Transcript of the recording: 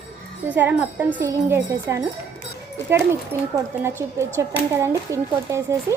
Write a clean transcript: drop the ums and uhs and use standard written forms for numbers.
చూసారా, మొత్తం సీలింగ్ చేసేసాను. ఇక్కడ మీకు పిన్ కొడుతున్నా, చెప్పాను కదండి, పిన్ కొట్టేసేసి.